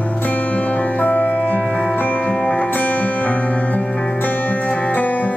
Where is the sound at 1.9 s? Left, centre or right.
Left.